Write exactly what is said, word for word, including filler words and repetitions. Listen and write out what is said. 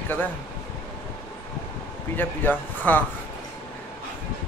दिक्कत है। Pizza pizza हाँ।